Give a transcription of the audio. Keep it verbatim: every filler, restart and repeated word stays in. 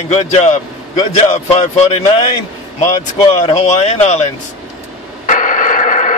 Good job. Good job, five forty-nine, Mod Squad, Hawaiian Islands.